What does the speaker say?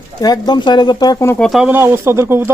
একদম 4000 টাকা, কোনো কথা হবে না। ওস্তাদের কবুতর।